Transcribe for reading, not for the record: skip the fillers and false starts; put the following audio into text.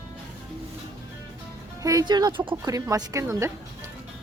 헤이즐넛 초코크림 맛있겠는데?